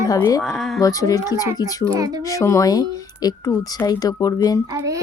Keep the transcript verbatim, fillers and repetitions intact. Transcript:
ভাবে বছরের কিছু কিছু সময়ে একটু উৎসাহিত করবেন।